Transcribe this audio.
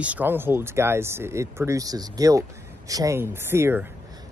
Strongholds, guys, it produces guilt, shame, fear.